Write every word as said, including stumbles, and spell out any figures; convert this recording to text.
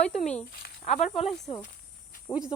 ওই তুমি আবার পলাইছো? ওই যে।